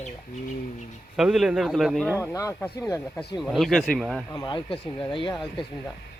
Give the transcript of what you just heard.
சவுதியில் எந்த இடத்துல இருந்தீங்க? நான் கசீமில் இருந்தேன். கசீம். அல் கசீமா? ஆமாம், அல் கசீம் தான் ஐயா, அல் கசீம் தான்.